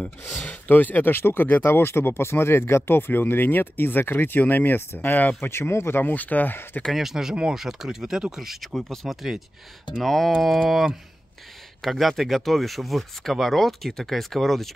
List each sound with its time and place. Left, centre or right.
0.4 s speech: left
1.7 s speech: left
5.5 s speech: left
5.9 s speech: left
6.9 s speech: centre
8.7 s speech: centre